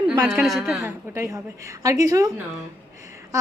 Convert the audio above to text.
মাঝখানে সেটা, হ্যাঁ ওটাই হবে। আর কিছু? না।